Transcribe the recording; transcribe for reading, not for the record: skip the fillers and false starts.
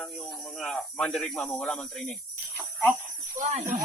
Yung mga mandirigma mo, wala mang training.